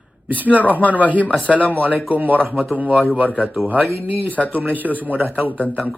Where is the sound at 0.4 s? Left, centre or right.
Left.